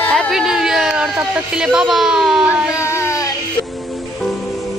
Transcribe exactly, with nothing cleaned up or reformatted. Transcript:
Happy new year. और तब तक के लिए बाय बाय।